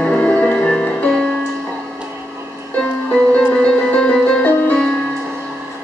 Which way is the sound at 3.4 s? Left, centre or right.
Centre.